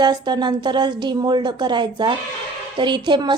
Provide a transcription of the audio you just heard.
असतं, नंतरच डिमोल्ड करायचा. तर इथे.